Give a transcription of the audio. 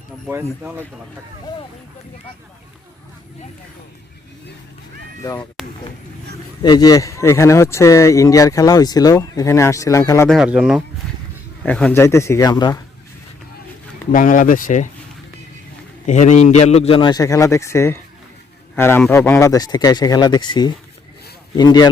এই যে এখানে হচ্ছে ইন্ডিয়ার খেলা হয়েছিল, এখানে আসছিলাম খেলা দেখার জন্য। এখন যাইতেছি কি আমরা বাংলাদেশে। এখানে ইন্ডিয়ার লোকজন এসে খেলা দেখছে, আর আমরাও বাংলাদেশ থেকে এসে খেলা দেখছি। ইন্ডিয়ার।